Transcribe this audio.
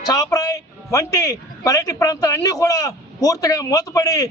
చాపరాయి వంటి పర్యాటక ప్రాంతాలన్నీ కూడా పూర్తిగా మూతపడి.